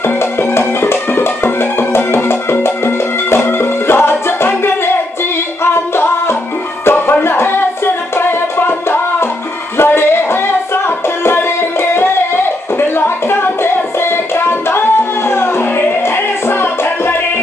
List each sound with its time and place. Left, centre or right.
0.0 s music: left
5.6 s singing: left
6.8 s music: left
9.8 s a sound: left
13.9 s music: left